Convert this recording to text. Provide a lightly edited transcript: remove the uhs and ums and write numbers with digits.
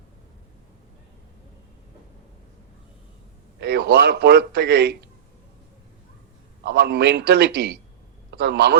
এই হওয়ার পরের থেকেই আমার মেন্টালিটি, অর্থাৎ।